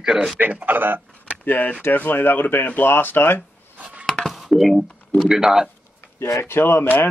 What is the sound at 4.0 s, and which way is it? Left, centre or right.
Chopping, centre.